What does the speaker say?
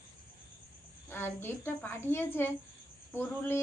আর গিফটটা পাঠিয়েছে পুরুলিয়া।